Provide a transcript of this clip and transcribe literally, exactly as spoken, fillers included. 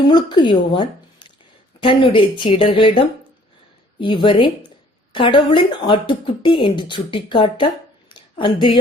திருமுழுக்கு யோவான் தன்னுடைய சீடர்களிடம் இவரே கடவுளின் ஆட்டுக்குட்டி என்று சுட்டிக்காட்ட, அந்திரியா.